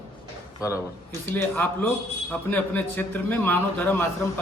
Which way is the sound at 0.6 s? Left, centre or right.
Centre.